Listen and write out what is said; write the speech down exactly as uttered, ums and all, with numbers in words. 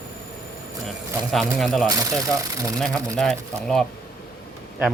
อ่าสองสามทำงานตลอดมอเตอร์ก็หมุนนะครับ หมุนได้สองรอบ